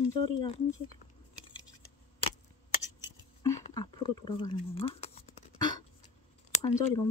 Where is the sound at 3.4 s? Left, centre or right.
Centre.